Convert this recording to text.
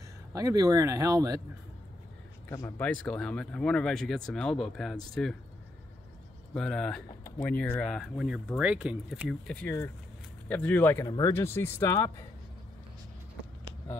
I'm gonna be wearing a helmet. Got my bicycle helmet. I wonder if I should get some elbow pads too. But when you're braking, if you have to do like an emergency stop,